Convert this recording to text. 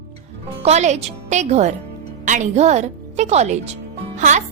College ते घर आणि घर ते कॉलेज हाच.